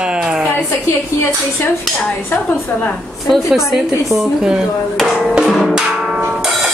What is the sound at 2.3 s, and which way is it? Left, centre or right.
Speech, left.